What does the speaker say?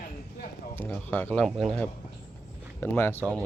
เราขากำลังเบิ่งนะครับ เป็นมาสอง